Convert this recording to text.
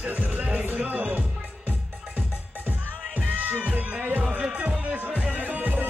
Just let it go. Hey, yo, if you're feeling this, make some noise.